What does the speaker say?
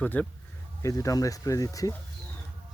এই দুটো আমরা স্প্রে দিচ্ছি।